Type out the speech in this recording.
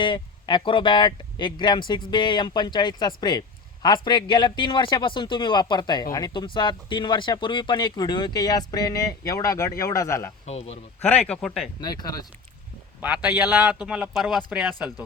ॲक्रोबॅट 1 gram 6B M45चा spray. हा spray गेल्या 3 वर्षापासून तुम्ही वापरताय. हो. आणि तुमचा 3 वर्षापूर्वी पण एक व्हिडिओ आहे की या स्प्रेने एवढा घड एवढा झाला. हो, बरोबर. खरं आहे का खोटं आहे? नाही, खरंच. आता याला तुम्हाला परवा स्प्रे असेल तो.